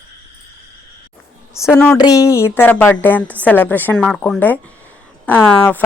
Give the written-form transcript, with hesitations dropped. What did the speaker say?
So ನೋಡ್ರಿ, ಈ ಥರ ಬರ್ಡೇ ಅಂತ ಸೆಲೆಬ್ರೇಷನ್ ಮಾಡಿಕೊಂಡೆ.